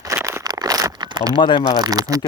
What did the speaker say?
엄마 닮아가지고 성격.